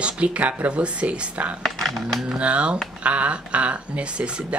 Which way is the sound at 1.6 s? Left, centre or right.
Centre.